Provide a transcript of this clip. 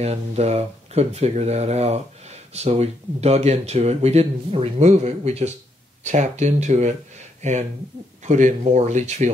And couldn't figure that out. So we dug into it. We didn't remove it. We just tapped into it and put in more leachfield